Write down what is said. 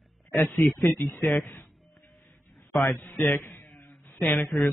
SC 56 56 Santa Cruz.